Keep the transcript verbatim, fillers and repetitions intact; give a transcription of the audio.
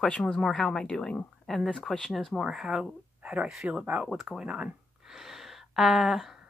Question was more, how am I doing? And this question is more, how, how do I feel about what's going on? Uh,